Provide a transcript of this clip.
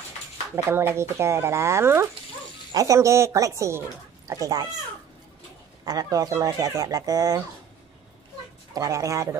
Bertemu lagi kita dalam SMJ Koleksi. Okey guys. Harapnya semua sihat-sihat belaka. Tengah rehat-rehat duduk.